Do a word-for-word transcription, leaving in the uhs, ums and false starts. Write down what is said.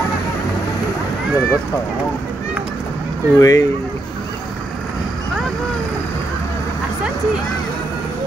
يلا بس. Oui. برافو، احسنتي.